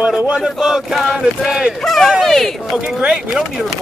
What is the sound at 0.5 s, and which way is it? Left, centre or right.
Chant, centre.